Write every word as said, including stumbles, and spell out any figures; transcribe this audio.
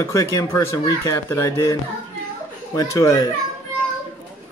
A quick in-person recap that I did. Went to a